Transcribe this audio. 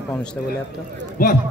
Sarqomichda bo'lyapti. Bor.